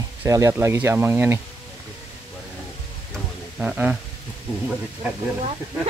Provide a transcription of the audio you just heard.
Saya lihat lagi si Amangnya nih.